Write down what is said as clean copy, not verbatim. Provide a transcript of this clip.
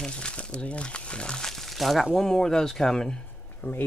That was in. Yeah. So I got one more of those coming from